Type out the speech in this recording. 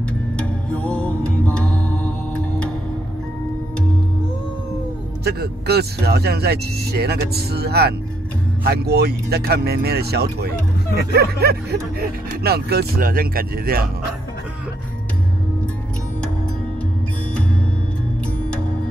拥抱。这个歌词好像在写那个痴汉韩国瑜在看妹妹的小腿，那种歌词好像感觉这样哦。